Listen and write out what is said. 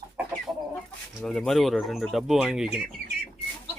இந்த மாதிரி ஒரு 2 டப்பு வாங்கி வைக்கணும்.